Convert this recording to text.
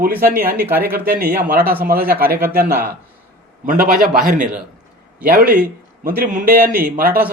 पोलिसांनी आणि कार्यकर्त्यांनी या मराठा समाजाच्या कार्यकर्त्यांना मंडपाच्या बाहेर नेलं. यावेळी मंत्री मुंडे यांनी मराठा